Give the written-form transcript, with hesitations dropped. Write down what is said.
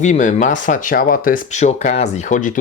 Mówimy, masa ciała to jest przy okazji. Chodzi